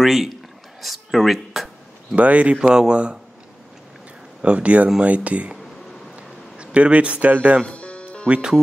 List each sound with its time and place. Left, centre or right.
0.0 s speech: centre
2.1 s speech: right
2.6 s speech: centre
4.4 s speech: right
6.1 s a sound: right
7.6 s music: left